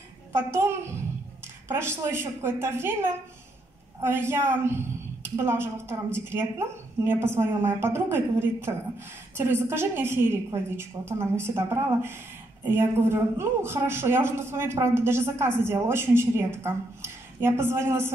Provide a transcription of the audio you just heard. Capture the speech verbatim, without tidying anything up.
Потом прошло еще какое-то время, я была уже во втором декретном, мне позвонила моя подруга и говорит: Тируй, закажи мне феерик водичку. Вот она мне всегда брала. Я говорю, ну хорошо, я уже на тот момент, правда, даже заказы делала очень-очень редко. Я позвонила.